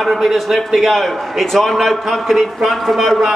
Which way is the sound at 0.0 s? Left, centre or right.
Centre.